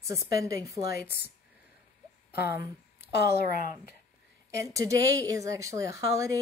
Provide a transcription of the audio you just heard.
Suspending flights all around. And today is actually a holiday.